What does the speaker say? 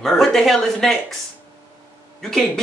What the hell is next? You can't be.